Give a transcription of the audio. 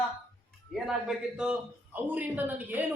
ಏನಾಗ್ಬೇಕಿತ್ತು? ಅವರಿಂದ ನನಗೇನು?